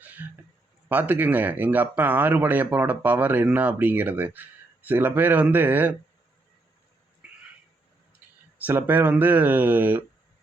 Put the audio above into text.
பார்த்துக்குங்க எங்கள் அப்பன் ஆறுபடையப்பனோட பவர் என்ன அப்படிங்கிறது. சில பேர் வந்து.